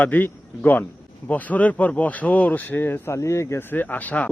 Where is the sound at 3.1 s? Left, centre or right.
Left.